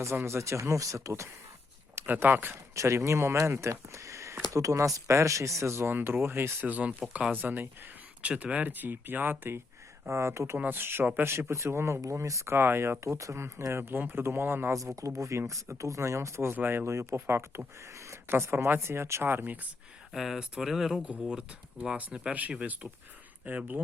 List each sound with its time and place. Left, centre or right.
0.0 s speech: right
2.0 s speech: right
2.7 s speech: right
6.7 s speech: right
10.1 s speech: right
14.7 s speech: right
20.1 s speech: centre; by 23.8 s right